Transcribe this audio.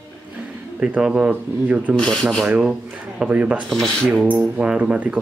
त्यही त, अब यो जुन घटना भयो, अब यो वास्तवमा के हो, उहाँहरूमाथि।